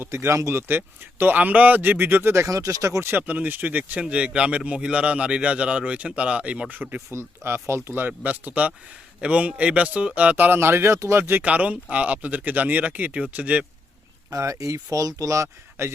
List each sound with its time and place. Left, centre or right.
0.0 s speech: right
0.7 s speech: right
3.1 s a man's voice: right
7.1 s speech: right
11.4 s a man's voice: centre
14.3 s speech: right